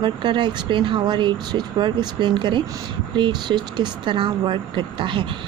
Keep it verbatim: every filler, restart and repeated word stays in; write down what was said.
Work कर रहा है। Explain how a reed switch work, explain करें रीड स्विच किस तरह वर्क करता है।